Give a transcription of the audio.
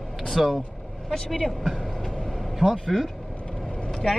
So, what should we do? You want food? Do you want